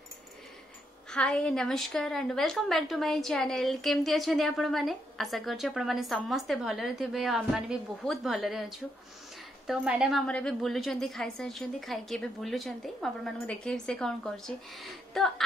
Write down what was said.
ହାଏ, ନମସ୍କାର and welcome back to my channel. କେମିତି ଅଛନ୍ତି ଆପଣମାନେ? ଆଶା କରୁଛି ଆପଣମାନେ ସମସ୍ତେ ଭଲରେ ଥିବେ ଆଉ ଆମେମାନେ ବି ବହୁତ ଭଲରେ ଅଛୁ। ତ ମ୍ୟାଡ଼ାମ୍ ଆମର ଏବେ ବୁଲୁଛନ୍ତି, ଖାଇସାରିଛନ୍ତି, ଖାଇକି ଏବେ ବୁଲୁଛନ୍ତି। ମୁଁ ଆପଣମାନଙ୍କୁ ଦେଖେଇବି ସେ କ'ଣ କରୁଛି। ତ।